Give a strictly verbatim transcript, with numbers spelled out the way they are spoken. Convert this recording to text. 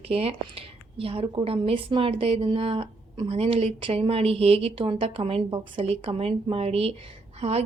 ಯಾರು ಕೂಡ ಮಿಸ್ ಮಾಡದೆ ಇದನ್ನು ಮನೆಯಲ್ಲಿ ಟ್ರೈ ಮಾಡಿ ಹೇಗಿತ್ತು ಅಂತ ಕಮೆಂಟ್ ಬಾಕ್ಸಲ್ಲಿ ಕಮೆಂಟ್ ಮಾಡಿ. ಹಾಗೆ.